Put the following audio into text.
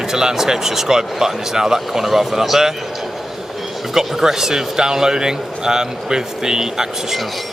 To landscape, subscribe button is now that corner rather than up there. We've got progressive downloading with the acquisition of